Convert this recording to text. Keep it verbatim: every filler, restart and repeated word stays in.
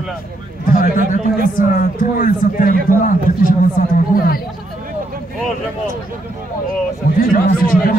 Да, это, это у нас э, Троица Т Р два две тысячи двадцатого года. Вот видите, у нас очень.